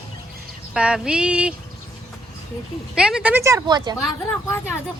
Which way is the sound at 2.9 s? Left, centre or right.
Centre.